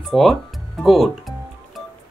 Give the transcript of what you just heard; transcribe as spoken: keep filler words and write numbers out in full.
for goat.